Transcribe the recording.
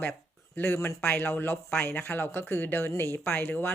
แบบลืมมันไปเราลบไปนะคะ เราก็คือเดินหนีไปหรือว่า